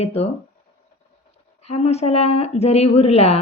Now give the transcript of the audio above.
घेतो. हा मसाला जरी उरला.